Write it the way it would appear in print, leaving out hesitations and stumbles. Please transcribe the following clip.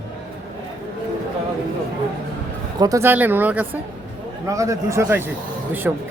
কত চাইলেন ওনার কাছে? ওনার কাছে 200 চাইছি। 200।